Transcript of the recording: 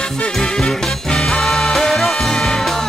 Sí, pero sí.